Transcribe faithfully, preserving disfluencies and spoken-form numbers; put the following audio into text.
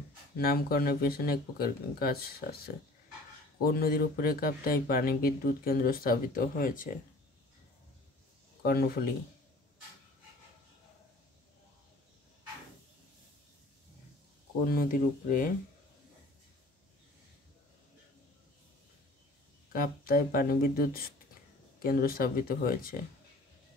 নামকরণের পেছনে এক প্রকার গাছ আছে। কোন নদীর উপরে কাপ্তাই পানি বিদ্যুৎ কেন্দ্র স্থাপিত হয়েছে? কর্ণফুলী। কোন নদীর উপরে কাপ্তাই পানি বিদ্যুৎ কেন্দ্র স্থাপিত হয়েছে?